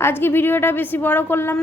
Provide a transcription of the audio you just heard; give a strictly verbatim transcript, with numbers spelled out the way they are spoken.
আজকে ভিডিওটা বেশি বড় করলাম।